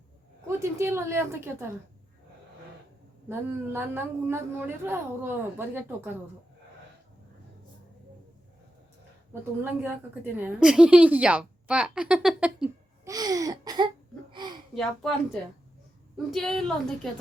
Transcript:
ಕೂ ತಿಂತಿಲ್ಲ ಅಲ್ಲಿ ಅಂತ ಕೇಳ್ತಾರೆ. ನನ್ನ ನಂಗೆ ಉಣ್ಣೋದು ನೋಡಿದ್ರೆ ಅವರು ಬರಿಗೆಟ್ಟು ಹೋಕಾರ ಅವರು. ಮತ್ತು ಉಣ್ಣಂಗೆ ಇರಕ್ಕಾಕತ್ತೀನಿ. ಯಪ್ಪ. ಯಪ್ಪ ಅಂತೆ, ಉಣ್ತೀಯ ಇಲ್ಲ ಅಂತ ಕೇಳ್ತಾರೆ.